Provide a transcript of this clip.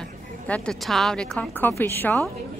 That's the town they call coffee shop.